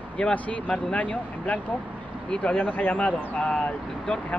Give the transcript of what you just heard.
Lleva así más de un año en blanco y todavía no se ha llamado al pintor, que se